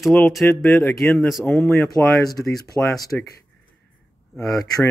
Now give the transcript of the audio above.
A little tidbit, again, this only applies to these plastic